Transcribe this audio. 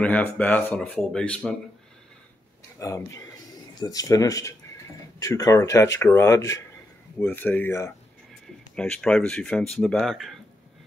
And a half bath on a full basement that's finished. Two-car attached garage with a nice privacy fence in the back.